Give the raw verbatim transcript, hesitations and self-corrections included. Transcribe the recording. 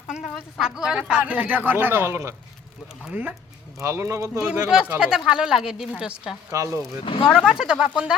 গোলটা ভালো না। ভালো না? ভালো না বলতে দেখো না, ডিম টোস্ট কালো। খেতে ভালো লাগে, ডিম টোস্টটা। কালো ভেতর। গরম আছে তো বাপনদা?